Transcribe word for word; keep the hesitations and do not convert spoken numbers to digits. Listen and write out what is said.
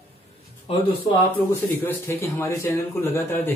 और दोस्तों आप लोगों से रिक्वेस्ट है कि हमारे चैनल को लगातार देखें।